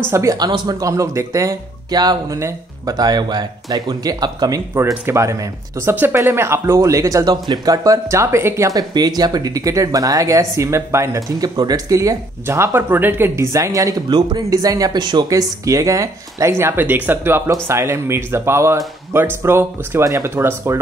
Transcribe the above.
सभी अनाउंसमेंट को हम लोग देखते हैं क्या उन्होंने बताया हुआ है, लाइक उनके अपकमिंग प्रोडक्ट्स के बारे में। तो सबसे पहले मैं आप लोगों को लेकर चलता हूँ फ्लिपकार्ट पर, जहाँ पे एक यहाँ पे पेज यहाँ पे डेडिकेटेड बनाया गया है CMF bye nothing के प्रोडक्ट्स के लिए, जहां पर प्रोडक्ट के डिजाइन यानी कि ब्लूप्रिंट डिजाइन यहाँ पे शोकेस किए गए हैं। लाइक यहाँ पे देख सकते हो आप लोग, silent meets the power, buds pro. उसके बाद यहाँ पे थोड़ा स्क्रॉल।